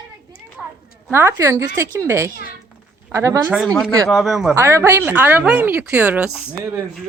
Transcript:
Ne yapıyorsun Gültekin Bey? Arabanızı mı Çayım var ne yıkıyor? kahvem var. Arabayı mı yıkıyoruz? Neye benziyor?